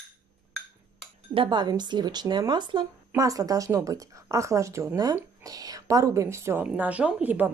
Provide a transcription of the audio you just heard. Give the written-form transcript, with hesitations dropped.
Добавим сливочное масло. Масло должно быть охлажденное. Порубим все ножом либо